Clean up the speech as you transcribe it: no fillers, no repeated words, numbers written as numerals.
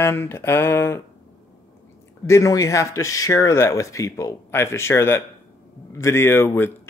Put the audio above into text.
And didn't we have to share that with people? I have to share that video with